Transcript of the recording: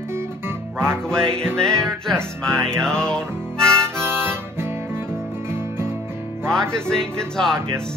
Rock away in there, just my own. Rockers in Kentucky.